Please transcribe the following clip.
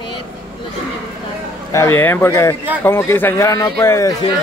Está bien, porque como quinceañera no puede decir.